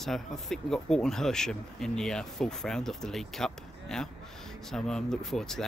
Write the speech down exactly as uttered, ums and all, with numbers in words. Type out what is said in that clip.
So I think we've got Walton Hersham in the uh, fourth round of the League Cup now. So I'm um, looking forward to that.